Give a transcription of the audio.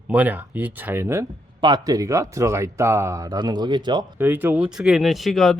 뭐냐? 이 차에는 배터리가 들어가 있다라는 거겠죠. 이쪽 우측에 있는 시가도.